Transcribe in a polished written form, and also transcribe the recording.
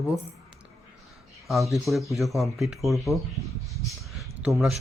আরতি করে পুজো কমপ্লিট করব। তোমরা।